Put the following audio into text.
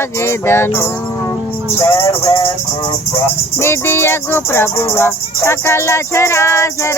సాగెదను. నిధియగు ప్రభువ సకల చరాచర.